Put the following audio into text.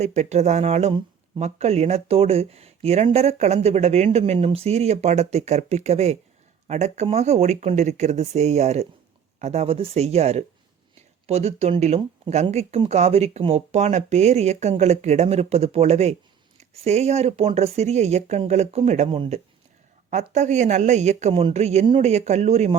பெற்றதானாலும் மக்கள் இனத்தோடு இரண்டரக் கலந்துவிட வேண்டும் என்னும் சீரிய பாடத்தை கற்பிக்கவே அடக்கமாக ஓடிக்கொண்டிருக்கிறது சேயாறு, அதாவது செய்யாறு. பொது தொண்டிலும் கங்கைக்கும் காவிரிக்கும் ஒப்பான பேர் இயக்கங்களுக்கு இடமிருப்பது போலவே சேயாறு போன்ற சிறிய இயக்கங்களுக்கும் இடம் உண்டு. அத்தகைய நல்ல இயக்கம் ஒன்று என்னுடைய கல்லூரி.